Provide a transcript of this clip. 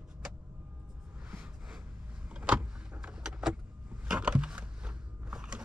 (no speech)